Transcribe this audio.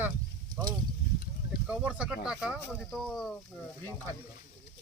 भाऊ, ते कवर सकट टाका, म्हणजे तो घेईन खाली.